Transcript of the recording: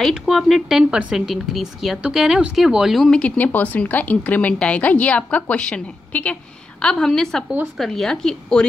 को आपने 10% इंक्रीज किया, तो कह रहे हैं उसके वॉल्यूम में कितने परसेंट का इंक्रीमेंट आएगा, ये आपका क्वेश्चन है, ठीक है। अब हमने सपोज कर लिया कि